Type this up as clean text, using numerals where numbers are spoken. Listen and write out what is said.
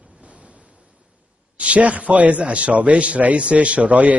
شیخ فایز الشاوش، رئیس شورای.